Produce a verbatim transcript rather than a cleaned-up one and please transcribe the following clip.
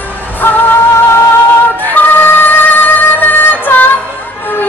Oh, Canada.